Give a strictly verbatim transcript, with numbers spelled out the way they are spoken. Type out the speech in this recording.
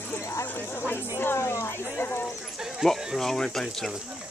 What? They're all right by each other.